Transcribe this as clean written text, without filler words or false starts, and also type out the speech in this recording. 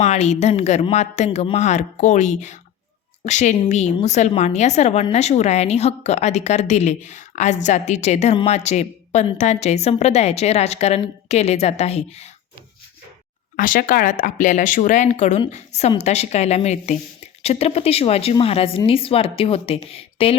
माळी, धनगर, मातंग, महार, कोळी, शेणवी, मुसलमान या सर्वांना शिवरायांनी हक्क अधिकार दिले. आज जातीचे, धर्माचे, पंथाचे, संप्रदायाचे राजकारण केले जात आहे. अशा काळात आपल्याला शिवरायांकडून समता शिकायला मिळते. छत्रपती शिवाजी महाराज निस्वार्थी होते. ते.